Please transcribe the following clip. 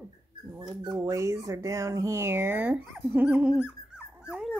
The little boys are down here. Hi,